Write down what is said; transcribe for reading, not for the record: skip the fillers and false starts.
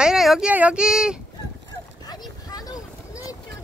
아이라 여기야 여기. 아니 바로 오른쪽.